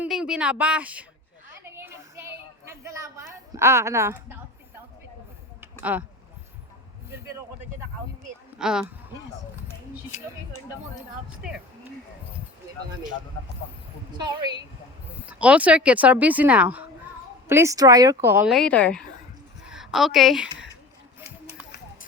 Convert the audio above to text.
Ending binabash. Naggalaban. Ah, ano? Ah. Birbiro ko na dyan naka-outfit. Ah. She's looking for the one upstairs. Sorry. All circuits are busy now. Please try your call later. Okay.